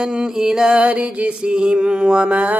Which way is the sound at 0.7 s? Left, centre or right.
Right.